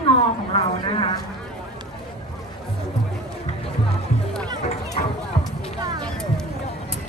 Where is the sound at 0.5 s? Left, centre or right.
Centre.